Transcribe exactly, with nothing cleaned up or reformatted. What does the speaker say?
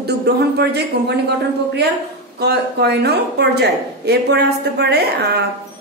উদ্যোগ গ্রহণ পর্যায়ে কোম্পানি গঠন প্রক্রিয়ার কয় নং পর্যায়। এরপরে আসতে পারে।